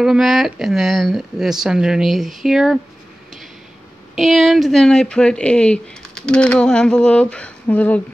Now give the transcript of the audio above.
Mat, and then this underneath here. And then I put a little envelope, little